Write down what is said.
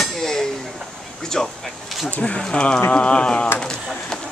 Okay, good job.